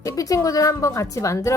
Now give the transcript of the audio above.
예삐 친구들 한번 같이 만들어.